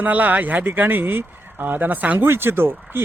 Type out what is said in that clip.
ह्या ठिकाणी त्यांना सांगू इच्छितो की.